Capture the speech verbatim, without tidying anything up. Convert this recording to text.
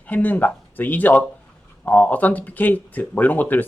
했는가. 그래서 is 어, authenticate 뭐 이런 것들을.